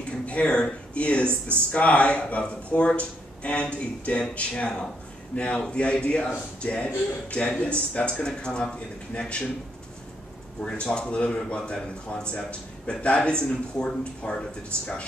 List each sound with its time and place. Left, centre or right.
0.3 s speech: left
10.6 s speech: centre